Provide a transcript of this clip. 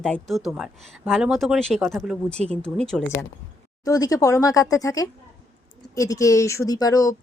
দায়িত্ব তোমার। ভালো মতো করে সেই কথাগুলো বুঝিয়ে কিন্তু উনি চলে যান। তো ওদিকে পরমা কাঁদতে থাকে, এদিকে সুদীপারও।